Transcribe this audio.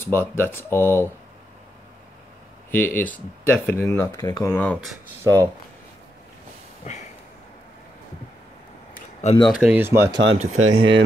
But that's all. He is definitely not gonna come out. So I'm not gonna use my time to play him.